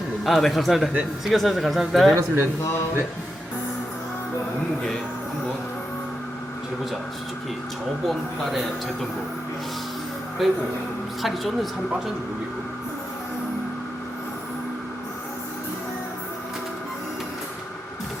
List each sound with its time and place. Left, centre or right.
0.3 s speech: centre
2.1 s speech: right
8.0 s speech: centre
10.4 s speech: centre